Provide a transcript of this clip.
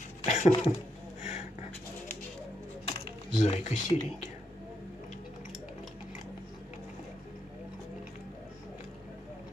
Зайка серенький.